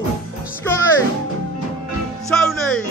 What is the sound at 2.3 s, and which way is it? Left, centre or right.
Music, centre.